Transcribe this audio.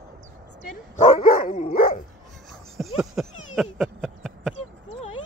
Spin. Yay! Good boy.